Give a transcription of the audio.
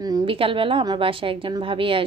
বিকালবেলা আমার বাসায় একজন ভাবি।